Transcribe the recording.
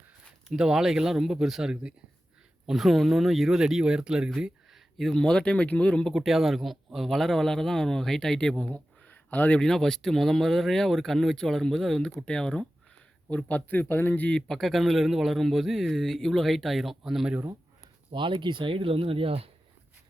இந்த வாழைகள்லாம் ரொம்ப பெருசாக இருக்குது. ஒன்று ஒன்று ஒன்று 20 அடி உயரத்தில் இருக்குது. இது மொதல் டைம் வைக்கும்போது ரொம்ப குட்டையாக தான் இருக்கும். வளர வளர தான் ஹைட் ஆகிட்டே போகும். அதாவது எப்படின்னா, ஃபஸ்ட்டு முத முறையாக ஒரு கன்று வச்சு வளரும்போது அது வந்து குட்டையாக வரும். ஒரு 10 15 பக்க கன்றுலேருந்து வளரும்போது இவ்வளோ ஹைட் ஆயிரும். அந்த மாதிரி வரும். வாழைக்கு சைடில் வந்து நிறையா.